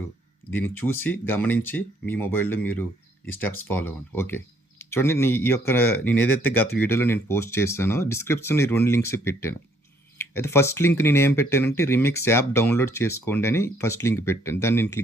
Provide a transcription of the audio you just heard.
దీన్ని చూసి గమనించి మీ మొబైల్లో మీరు ఈ స్టెప్స్ ఫాలో అవ్వండి. ఓకే, చూడండి, ఈ యొక్క నేను ఏదైతే గత వీడియోలో నేను పోస్ట్ చేశానో డిస్క్రిప్షన్లో ఈ రెండు లింక్స్ పెట్టాను. అయితే ఫస్ట్ లింక్ నేను ఏం పెట్టానంటే remix app download చేసుకోండి అని ఫస్ట్ లింక్ పెట్టాను. దాన్ని నేను క్లిక్